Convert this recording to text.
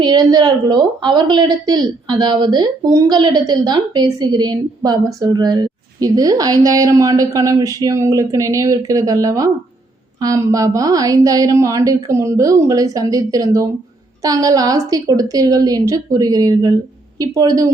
இழந்தார்களோ அவர்களிடத்தில், அதாவது உங்களிடத்தில் தான் பேசுகிறேன் பாபா சொல்றாரு. இது 5000 ஆண்டுக்கான விஷயம் உங்களுக்கு நினைவிருக்கிறது அல்லவா? ஆம் பாபா, 5000 ஆண்டிற்கு முன்பு உங்களை சந்தித்திருந்தோம். தாங்கள் ஆஸ்தி கொடுத்தீர்கள் என்று கூறுகிறீர்கள். இப்பொழுது.